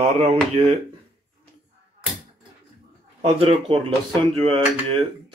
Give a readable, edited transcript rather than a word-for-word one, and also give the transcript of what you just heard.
डाल रहा हूँ ये अदरक और लहसुन जो है ये।